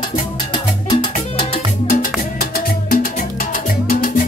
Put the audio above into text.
(no speech)